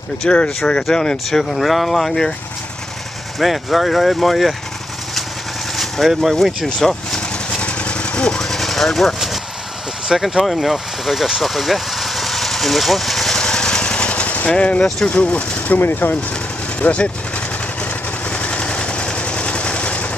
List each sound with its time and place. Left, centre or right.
0.2 s speech: left
1.3 s speech: centre
3.3 s speech: centre
5.8 s speech: centre
6.4 s vehicle: centre
8.5 s vehicle: centre
10.1 s vehicle: centre; by 14.5 s left
14.5 s speech: left
15.8 s speech: left
16.8 s speech: left
18.3 s a sound: left